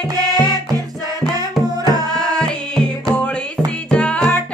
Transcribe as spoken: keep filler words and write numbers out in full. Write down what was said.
के कृष्ण मुरारी। भोली सी जाट।